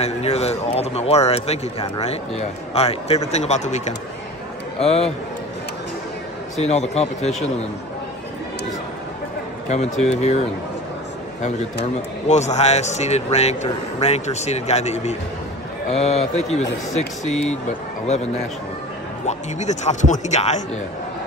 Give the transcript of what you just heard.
And you're the ultimate warrior. I think you can, right? Yeah. All right. Favorite thing about the weekend? Seeing all the competition and just coming to here and having a good tournament. What was the highest seeded, ranked or seeded guy that you beat? I think he was a 6 seed, but 11 national. What, you beat the top 20 guy? Yeah.